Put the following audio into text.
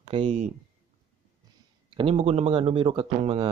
Kay kani mo na mga numero katong mga.